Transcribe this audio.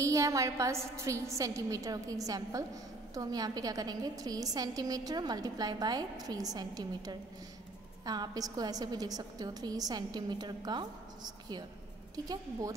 ये है हमारे पास 3 सेंटीमीटर की एग्जाम्पल। तो हम यहाँ पे क्या करेंगे, 3 centimetre multiply by 3 centimetre. आप इसको ऐसे भी लिख सकते हो, 3 सेंटीमीटर का स्क्वायर, ठीक है। बोथ।